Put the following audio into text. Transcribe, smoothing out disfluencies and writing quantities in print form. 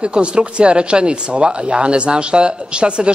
Konstrukcija rečenica. Ja ne znam šta se dešava.